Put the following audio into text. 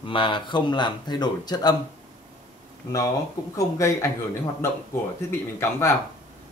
mà không làm thay đổi chất âm. Nó cũng không gây ảnh hưởng đến hoạt động của thiết bị mình cắm vào.